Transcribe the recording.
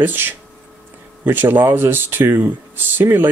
Which allows us to simulate